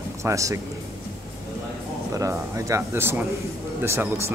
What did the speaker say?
Classic. But I got this one. This hat looks